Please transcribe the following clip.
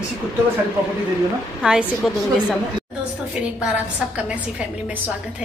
इसी कुत्ते को सारी प्रॉपर्टी दे दी ना? हाँ, इसी को दूंगी सब। दोस्तों, फिर एक बार आप सबका मैसी फैमिली में स्वागत है।